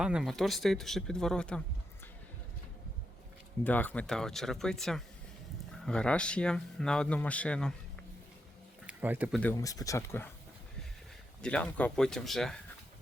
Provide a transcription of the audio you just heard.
Мотор стоїть уже під воротом. Дах металочерепиця. Гараж є на одну машину. Давайте подивимось спочатку ділянку, а потім вже.